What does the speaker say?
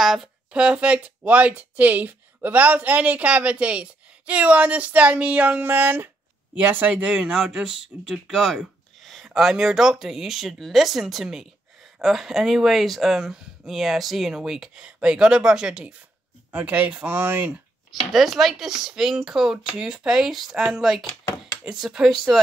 Have perfect white teeth without any cavities. Do you understand me, young man? Yes, I do. Now just go. I'm your doctor. You should listen to me. Anyways, yeah, see you in a week. But you gotta brush your teeth. Okay, fine. So there's like this thing called toothpaste, and like it's supposed to